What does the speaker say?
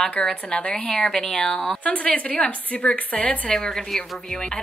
It's another hair video. So in today's video, I'm super excited. Today we're gonna be reviewing, I